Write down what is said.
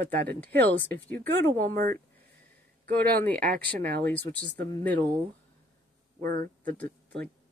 What that entails, if you go to Walmart, go down the action alleys, which is the middle where the like